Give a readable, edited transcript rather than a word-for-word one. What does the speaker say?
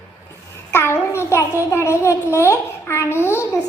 काळूने त्याचे धडे घेतले आणि.